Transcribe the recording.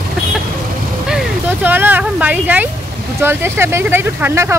তো চলো এখন বাড়ি যাই, জল তেষ্টা পেয়েছে তাই একটু ঠান্ডা খাবো।